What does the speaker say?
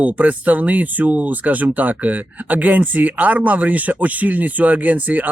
Представницю, скажімо так, агенції АРМА, верніше, очільницю агенції.